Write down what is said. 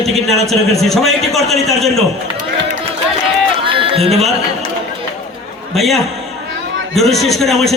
Ticket নাড়াচাড়া করেছে। সবাই একটি করতালি তার জন্য। ধন্যবাদ ভাইয়া। শেষ করে আমার সাথে।